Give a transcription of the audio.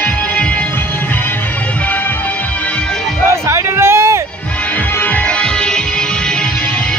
সাইডে।